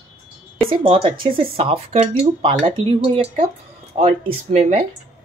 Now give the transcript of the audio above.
इसे बहुत अच्छे से साफ कर दी हूँ। पालक ली हूँ 1 कप और इसमें मैं